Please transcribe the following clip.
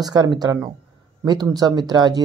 नमस्कार मित्रांनो, मी तुमचा मित्र अजित.